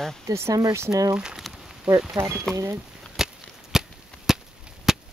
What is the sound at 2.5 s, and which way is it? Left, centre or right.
Speech, centre.